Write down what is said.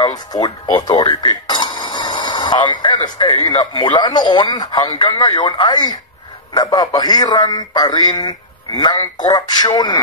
Food Authority. Ang NFA na mula noon hanggang ngayon ay nababahiran pa rin ng korupsyon.